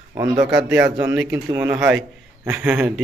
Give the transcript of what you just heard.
অন্ধকার দেওয়ার জন্যে কিন্তু মনে হয়।